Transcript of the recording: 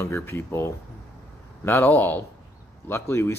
Younger people, not all. Luckily, we